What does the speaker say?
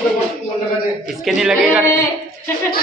इसके नहीं लगेगा।